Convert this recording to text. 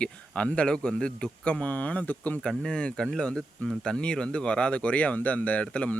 அந்த அளவுக்கு வந்து துக்கமான துக்கம், கண்ணில் வந்து தண்ணீர் வந்து வராத குறையாக வந்து அந்த இடத்துல.